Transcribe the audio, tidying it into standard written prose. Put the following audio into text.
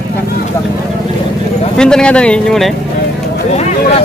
Pinten ngaten iki nyuwune?